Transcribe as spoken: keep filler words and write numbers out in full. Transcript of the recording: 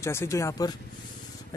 जैसे जो यहाँ पर।